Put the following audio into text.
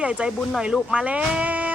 ใหญ่ใจบุญหน่อยลูกมาแล้